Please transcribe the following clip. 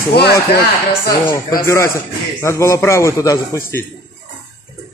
Вот, да, красавчик, подбирайся. Надо было правую туда запустить.